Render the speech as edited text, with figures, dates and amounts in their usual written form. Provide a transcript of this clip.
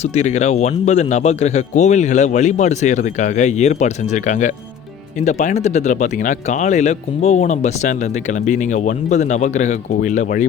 சுற்றி இருக்கிற 9 நவகிரக கோவில்களை வழிபாடு செய்கிறதுக்காக ஏற்பாடு செஞ்சுருக்காங்க. இந்த பயணத்திட்டத்தில் பார்த்தீங்கன்னா காலையில் கும்பகோணம் பஸ் ஸ்டாண்ட்லேருந்து கிளம்பி நீங்கள் 9 நவகிரக கோவிலில்.